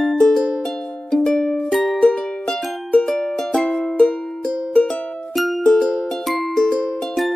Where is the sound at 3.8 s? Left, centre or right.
Left.